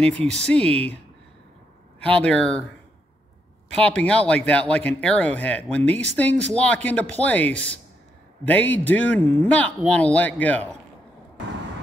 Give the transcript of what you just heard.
If you see how they're popping out like that, like an arrowhead, when these things lock into place, they do not want to let go.